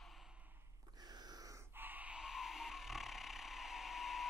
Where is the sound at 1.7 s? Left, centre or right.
Right.